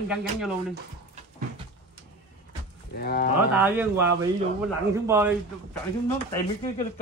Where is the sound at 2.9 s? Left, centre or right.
Left.